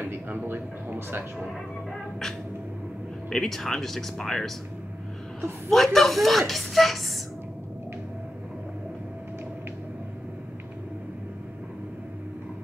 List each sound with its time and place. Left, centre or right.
0.0 s a sound: right
0.5 s a man's voice: right
3.3 s speech: centre
5.7 s a woman's voice: centre